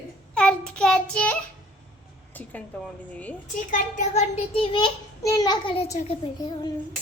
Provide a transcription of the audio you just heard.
2 KG chicken ತೊಗೊಂಡಿದ್ದೀವಿ. Chicken ತಗೊಂಡಿದ್ದೀವಿ. ನಿನ್ನ ಕಡೆ ಚಾಕಬೇಡಿ.